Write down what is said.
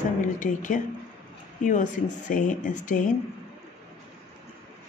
So we'll take a eosin stain.